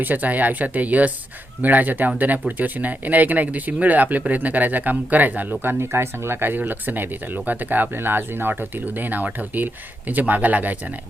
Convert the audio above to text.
आयुष्याचं आहे, आयुष्यात ते यश मिळायचं त्यामध्ये नाही, पुढच्या वर्षी नाही, एक ना एक दिवशी मिळेल. आपले प्रयत्न करायचा, काम करायचा. लोकांनी काय सांगला काय तिकडे लक्ष नाही द्यायचं. लोकांत काय आपल्याला आजही नाव ठेवतील, उद्याही नाव ठेवतील, त्यांच्या मागं लागायचं नाही.